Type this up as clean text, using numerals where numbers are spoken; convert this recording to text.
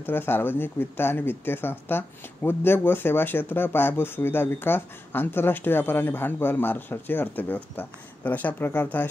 सार्वजनिक वित्त आणि वित्तीय संस्था, उद्योग व सेवा क्षेत्र, पायाभूत सुविधा विकास, आंतरराष्ट्रीय व्यापार आणि भांडवल, महाराष्ट्राची अर्थव्यवस्था. तर अशा प्रकारचा.